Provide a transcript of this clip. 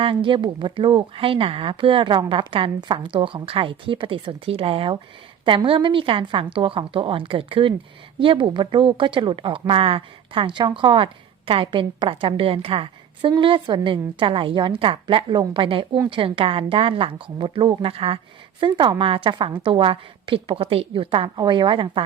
างเยื่อบุมดลูกให้หนาเพื่อรองรับการฝังตัวของไข่ที่ปฏิสนธิแล้ว แต่เมื่อไม่มีการฝังตัวของตัวอ่อนเกิดขึ้น เยื่อบุมดลูกก็จะหลุดออกมาทางช่องคลอด กลายเป็นประจำเดือนค่ะ ซึ่งเลือดส่วนหนึ่งจะไหลย้อนกลับและลงไปในอุ้งเชิงกรานด้านหลังของมดลูกนะคะ ซึ่งต่อมาจะฝังตัวผิดปกติอยู่ตามอวัยวะต่าง